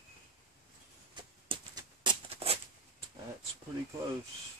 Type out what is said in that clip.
That's pretty close.